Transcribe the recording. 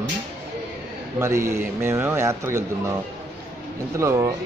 మరి మేమేమో యాత్రకు వెళ్తున్నాం. ఇంతలో.